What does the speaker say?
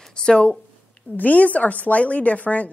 So these are slightly different.